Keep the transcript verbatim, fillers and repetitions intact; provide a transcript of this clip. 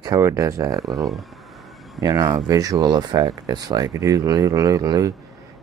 How it does that little, you know, visual effect. It's like, doo doo doo doo.